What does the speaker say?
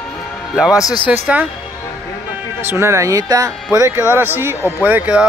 La base es esta. Es una arañita. Puede quedar así o puede quedar